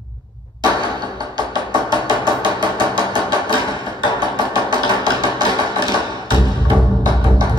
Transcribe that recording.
(no speech)